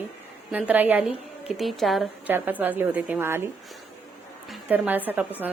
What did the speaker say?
नंतर आई आली, किती 4-5 वाजले होते तेव्हा आली. तर मला सकाळपासून.